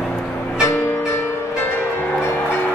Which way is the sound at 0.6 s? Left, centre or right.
Left.